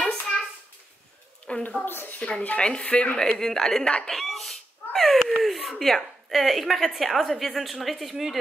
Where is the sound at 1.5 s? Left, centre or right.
Left.